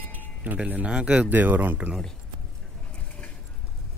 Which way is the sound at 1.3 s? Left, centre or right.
Right.